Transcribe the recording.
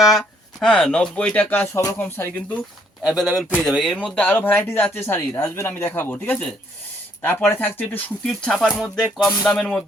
হ্যাঁ, 90 টাকা, সব রকম শাড়ি কিন্তু অ্যাভেলেবেল পেয়ে যাবে। এর মধ্যে আরো ভ্যারাইটিস আছে শাড়ির, আসবেন আমি দেখাবো, ঠিক আছে। তারপরে থাকছে একটু সুতির ছাপার মধ্যে কম দামের মধ্যে।